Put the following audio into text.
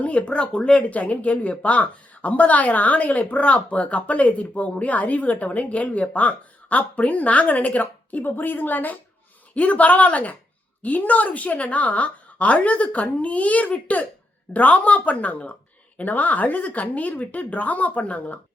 எப்படிடா கொள்ளையடிச்சாங்கன்னு கேள்வி வைப்பான். 50,000 ஆணைகளை எப்படிடா கப்பல்ல ஏத்திட்டு போக முடியும், அறிவு கட்டவனு கேள்வி வைப்பான் அப்படின்னு நாங்க நினைக்கிறோம். இப்ப புரியுதுங்களானே? இது பரவாயில்லைங்க. இன்னொரு விஷயம் என்னன்னா, அழுது கண்ணீர் விட்டு டிராமா பண்ணாங்களாம். என்னவா, அழுது கண்ணீர் விட்டு டிராமா பண்ணாங்களாம்.